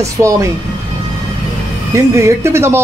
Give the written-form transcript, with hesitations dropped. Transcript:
சுவாமி. இங்கு 8 விதமான.